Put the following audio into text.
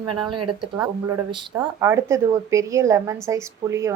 வேணாலும் எடுத்துக்கலாம், உங்களோட விஷ் தான். அடுத்தது ஒரு பெரிய லெமன் சைஸ் புளியை.